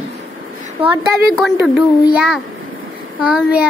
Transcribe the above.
What are we going to do? Yeah, we